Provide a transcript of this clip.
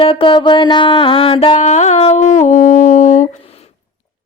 कवना दाऊ.